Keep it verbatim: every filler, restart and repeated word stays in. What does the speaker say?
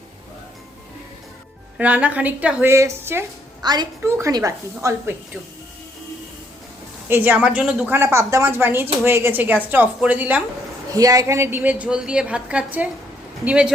রান্না খানিকটা হয়ে এসছে, আর একটুখানি বাকি, অল্প একটু। এই যে আমার জন্য দুখানা পাবদা মাছ বানিয়েছি, হয়ে গেছে, গ্যাসটা অফ করে দিলাম। হিয়া এখানে ডিমের ঝোল দিয়ে ভাত খাচ্ছে। ডিমের ঝোল।